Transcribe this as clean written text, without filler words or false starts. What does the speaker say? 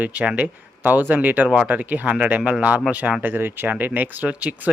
Use చేయండి. 1000 litre వాటర్కి 100 ml normal sanitiser use చేయండి. Next chicks.